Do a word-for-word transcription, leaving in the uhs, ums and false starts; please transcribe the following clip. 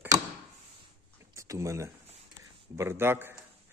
Тут у мене бардак.